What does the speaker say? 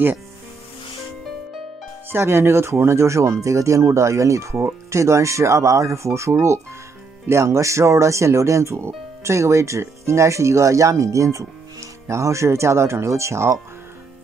电。下边这个图呢，就是我们这个电路的原理图。这端是220伏输入，两个10欧的限流电阻，这个位置应该是一个压敏电阻，然后是加到整流桥。